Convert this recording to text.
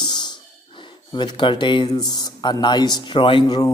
With curtains, a nice drawing room.